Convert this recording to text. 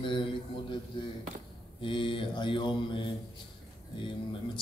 להתמודד היום.